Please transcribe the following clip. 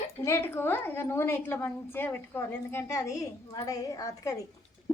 ప్లేట్కు ఇక నూనె ఇట్లా మంచిగా పెట్టుకోవాలి, ఎందుకంటే అది వడ అతకది.